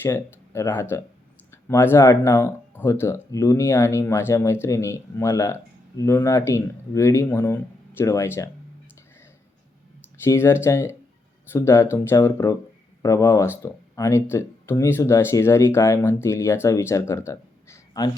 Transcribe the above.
राहतं. माझं आडनाव होतं लुनी आणि माझ्या मैत्रिणी मला लुनाटीन, वेडी म्हणून चिडवायच्या. शेजारच्यांचासुद्धा तुमच्यावर प्रभाव असतो आणि तुम्हीसुद्धा शेजारी काय म्हणतील याचा विचार करतात. आणखी.